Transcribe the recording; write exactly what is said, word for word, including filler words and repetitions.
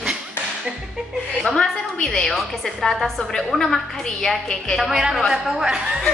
Vamos a hacer un video que se trata sobre una mascarilla que queremos Está muy grande esta.